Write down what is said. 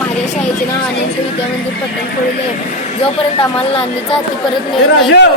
माझ्या शाळेचे नाव अनंत विद्यामंदिर पट्टणकोडोली आहे. जोपर्यंत आम्हाला नांदणीचा हत्ती परत मिळत नाही.